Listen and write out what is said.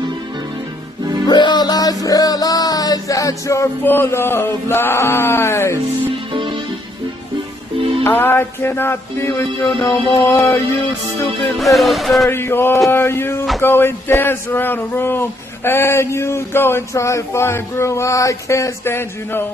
Realize, realize that you're full of lies. I cannot be with you no more, you stupid little dirty whore. You go and dance around the room, and you go and try and find a groom. I can't stand you no